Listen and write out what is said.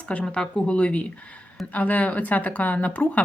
Скажімо так, у голові. Але оця така напруга.